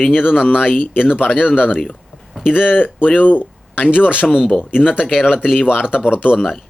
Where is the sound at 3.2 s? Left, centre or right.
Left.